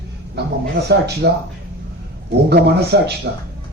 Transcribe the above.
நம்ம மனசாட்சி தான், உங்க மனசாட்சி தான்.